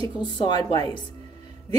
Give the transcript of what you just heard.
Sideways.